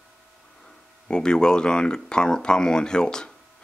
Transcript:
Will be welded on pommel and hilt.